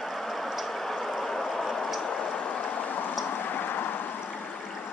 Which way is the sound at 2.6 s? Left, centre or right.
Left.